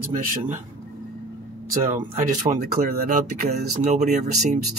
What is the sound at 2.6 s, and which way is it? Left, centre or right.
Speech, right.